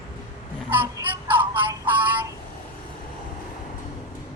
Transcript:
การเชื่อมต่อ Wi-Fi.